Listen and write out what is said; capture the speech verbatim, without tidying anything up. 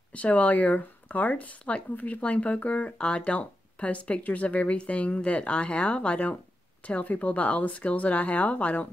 show all your cards like if you're playing poker. I don't post pictures of everything that I have. I don't tell people about all the skills that I have. I don't.